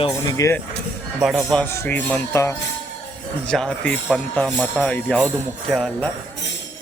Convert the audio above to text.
ಅವನಿಗೆ ಬಡವ, ಶ್ರೀಮಂತ, ಜಾತಿ, ಪಂಥ, ಮತ ಇದ್ಯಾವುದು ಮುಖ್ಯ ಅಲ್ಲ.